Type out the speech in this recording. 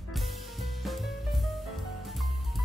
(no speech)